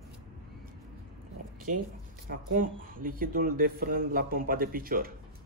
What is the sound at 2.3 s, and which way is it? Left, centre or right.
Speech, right.